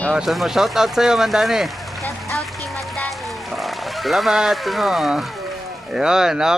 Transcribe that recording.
Oh, so mo shout out sa'yo, Mandani. Shout out kay Mandani. Oh, salamat mo. Ayun.